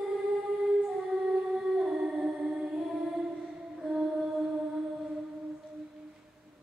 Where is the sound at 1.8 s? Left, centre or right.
Centre.